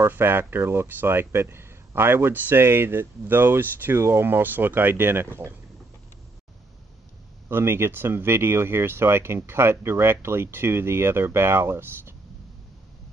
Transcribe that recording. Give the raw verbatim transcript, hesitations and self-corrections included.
Factor looks like, but I would say that those two almost look identical. Let me get some video here so I can cut directly to the other ballast.